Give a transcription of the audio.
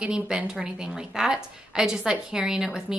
Getting bent or anything like that. I just like carrying it with me.